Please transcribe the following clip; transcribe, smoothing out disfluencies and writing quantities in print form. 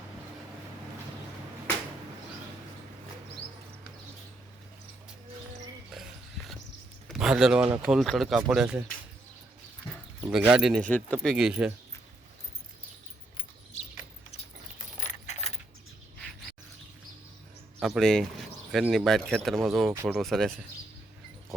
ભાદરવાના ખોલ તડકા પડે છે. આપણી ગાડીની સીટ તપી ગઈ છે. આપણી ઘરની બહાર ખેતરમાં જો ઘોડો સરે છે.